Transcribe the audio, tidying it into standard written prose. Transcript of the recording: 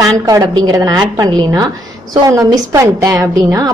Pan card அப்படிங்கிறத நான் add பண்ணலைன்னா, ஸோ நான் மிஸ் பண்ணிட்டேன் அப்படின்னா.